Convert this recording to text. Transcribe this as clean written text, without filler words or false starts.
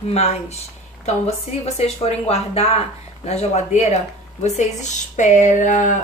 Então, se vocês forem guardar na geladeira, vocês esperam.